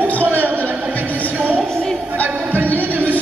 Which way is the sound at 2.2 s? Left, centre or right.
Right.